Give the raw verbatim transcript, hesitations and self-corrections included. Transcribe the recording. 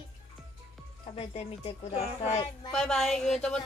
食べてみてください。バイバイ。グッドボ。